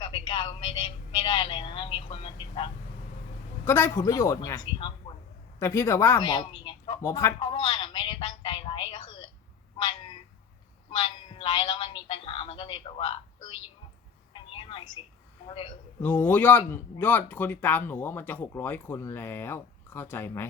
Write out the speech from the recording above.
กับเบก้าก็ไม่ได้อะไรนะ มีคนมาติดตาม ก็ได้ผลประโยชน์ไง สี่ห้าคน แต่เพียงแต่ว่าหมอ ก็ยังมีไง หมอพัด เพราะเมื่อวานอ่ะไม่ได้ตั้งใจไลฟ์ก็คือ มันไลฟ์แล้วมันมีปัญหามันก็เลยแบบว่าเออยิ้มอันนี้ให้หน่อยสิมันก็เลยเออ หนูยอดคนติดตามหนูว่ามันจะ600คนแล้ว เข้าใจไหม